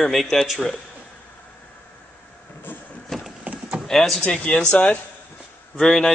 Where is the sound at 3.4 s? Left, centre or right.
Right.